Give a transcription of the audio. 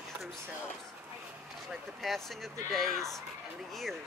True selves. Let the passing of the days and the years.